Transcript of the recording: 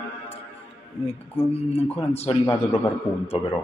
Ancora non sono arrivato proprio al punto, però.